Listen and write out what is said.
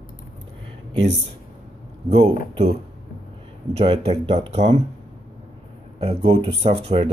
Is go to joyetech.com, go to software.